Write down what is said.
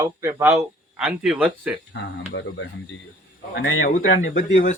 વખતે ભાવ આનથી વધશે. હા, બરોબર, સમજી ગયો. અને અહીંયા ઉત્તરાયણની બધી વસ્તુ.